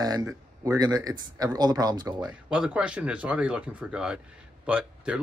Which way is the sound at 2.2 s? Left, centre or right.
Centre.